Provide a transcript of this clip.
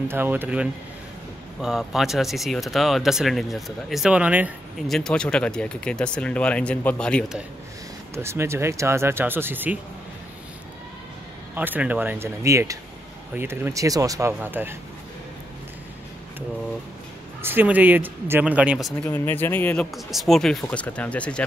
था वो तकरीबन 5000 सीसी होता था और 10 सिलेंडर इंजन होता था। इस दफ़ा उन्होंने इंजन थोड़ा छोटा कर दिया क्योंकि 10 सिलेंडर वाला इंजन बहुत भारी होता है। तो इसमें जो है 4400 सीसी 8 सिलेंडर वाला इंजन है, V8, और ये तकरीबन 600 हॉर्स पावर बनाता है। तो इसलिए मुझे ये जर्मन गाड़ियाँ पसंद हैं क्योंकि इनमें जो है ना ये लोग स्पोर्ट पे भी फोकस करते हैं। जैसे।